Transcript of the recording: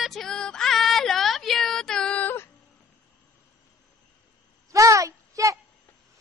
YouTube, I love YouTube. Bye. Yeah.